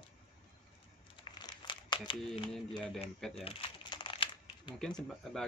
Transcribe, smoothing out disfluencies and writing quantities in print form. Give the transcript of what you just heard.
Jadi ini dia dempet ya. Mungkin.